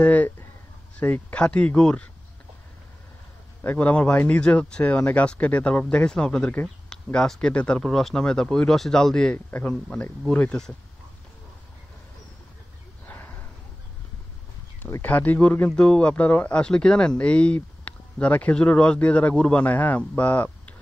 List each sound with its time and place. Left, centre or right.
0.0 s speech: centre
3.6 s speech: left
13.0 s a sound: left
15.0 s speech: left